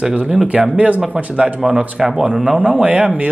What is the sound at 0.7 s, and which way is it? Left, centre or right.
Speech, right.